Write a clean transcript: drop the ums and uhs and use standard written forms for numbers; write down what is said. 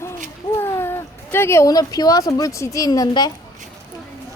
우와. 저기 오늘 비 와서 물 지지 있는데.